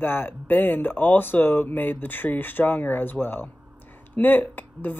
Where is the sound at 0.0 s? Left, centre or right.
Left.